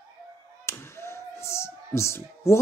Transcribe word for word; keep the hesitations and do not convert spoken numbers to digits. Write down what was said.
What?